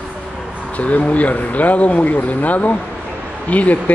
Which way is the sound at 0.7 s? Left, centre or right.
Left.